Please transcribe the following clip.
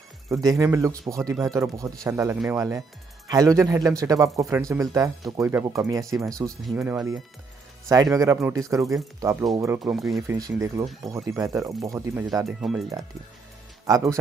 तो देखने में लुक्स बहुत ही बेहतर और बहुत ही शानदार लगने वाले हैं। Halogen headlamp setup आपको फ्रंट से मिलता है, तो कोई भी आपको कमी ऐसी महसूस नहीं होने वाली है। साइड में अगर आप नोटिस करोगे तो आप लोग ओवरऑल क्रोम की ये फिनिशिंग देख लो, बहुत ही बेहतर और बहुत ही मज़ेदार देखने को मिल जाती है। आप लोग।